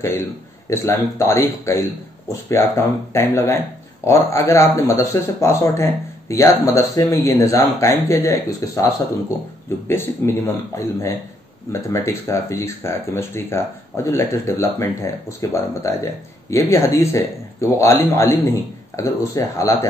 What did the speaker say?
का इल्म, इस्लामिक तारीख़ का इल्म, उस पर आप टाइम लगाएं। और अगर आपने मदरसे से पास आउट हैं तो या मदरसे में ये निज़ाम कायम किया जाए कि उसके साथ साथ उनको जो बेसिक मिनिमम इल्म है मैथमेटिक्स का, फिजिक्स का, केमिस्ट्री का और जो लेटेस्ट डेवलपमेंट है उसके बारे में बताया जाए। ये भी हदीस है कि वो आलिम आलिम नहीं अगर उसे हालात।